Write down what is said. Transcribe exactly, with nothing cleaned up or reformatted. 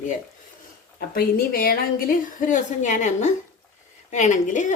അപ്പോൾ ഇനി വേണമെങ്കിൽ ഒരു ദിവസം ഞാനന്ന് വേണമെങ്കിൽ.